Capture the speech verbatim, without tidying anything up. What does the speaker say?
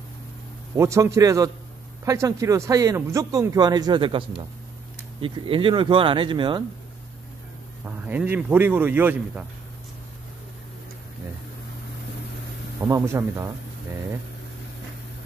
오천 킬로미터에서 팔천 킬로미터 사이에는 무조건 교환해 주셔야 될 것 같습니다. 이 엔진오일 교환 안 해주면 아, 엔진 보링으로 이어집니다. 네. 어마무시합니다. 네.